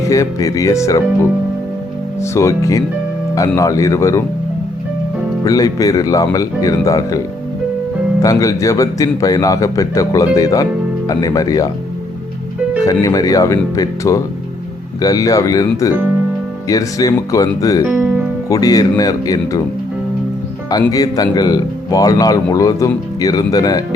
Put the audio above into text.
மிக பெரிய சிறப்பு. சுவக்கீன் அன்னாள் இருவரும் பிள்ளை பேர் இல்லாமல் இருந்தார்கள். தங்கள் ஜெபத்தின் பயனாக பெற்ற குழந்தைதான் அன்னை மரியா. கன்னிமரியாவின் பெற்றோர் கலிலேயாவிலிருந்து எருசலேமுக்கு வந்து குடியேறினர் என்றும் அங்கே தங்கள் வாழ்நாள் முழுவதும் இருந்தன.